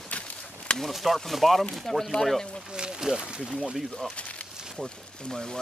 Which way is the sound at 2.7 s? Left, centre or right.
Centre.